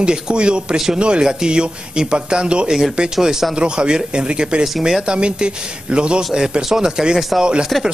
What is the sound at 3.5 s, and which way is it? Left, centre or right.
Speech, right.